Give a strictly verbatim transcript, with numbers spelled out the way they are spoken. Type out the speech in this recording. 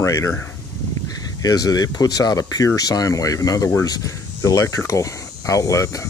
Generator is that it puts out a pure sine wave. In other words, the electrical outlet.